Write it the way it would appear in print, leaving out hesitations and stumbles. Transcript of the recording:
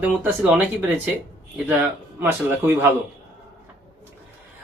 মুত্তাসিল অনেকেই পেরেছে, এটা মাশাআল্লাহ খুবই ভালো।